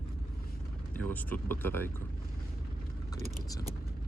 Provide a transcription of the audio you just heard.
І ось тут батарейка кріпиться.